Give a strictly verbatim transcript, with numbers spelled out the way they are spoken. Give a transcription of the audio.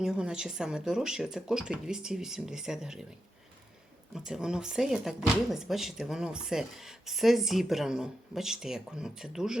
Нього наче саме дорожче, оце коштує двісті вісімдесят гривень. Оце воно все, я так дивилась, бачите, воно все, все зібрано. Бачите, як воно, це дуже.